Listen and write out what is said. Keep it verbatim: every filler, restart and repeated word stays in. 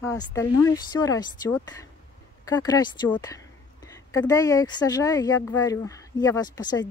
А остальное все растет, как растет. Когда я их сажаю, я говорю, я вас посадила.